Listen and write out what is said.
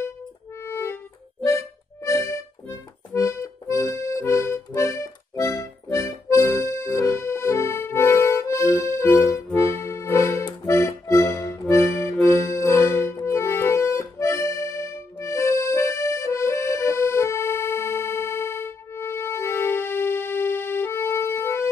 (no speech)